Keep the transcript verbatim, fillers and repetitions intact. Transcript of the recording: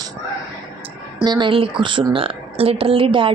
నేను వెళ్ళి కూర్చున్నా. Literally daddy.